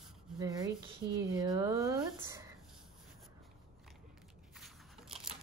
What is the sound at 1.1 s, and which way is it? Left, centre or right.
Speech, centre.